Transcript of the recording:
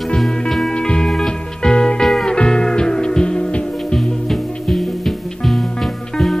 (no speech)